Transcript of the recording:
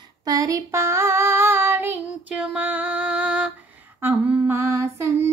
పరిపాలించుమా అమ్మా.